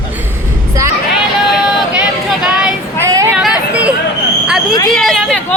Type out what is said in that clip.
Hello, કેમ છો guys? એક હસ્તી, આ બીજી. અમે.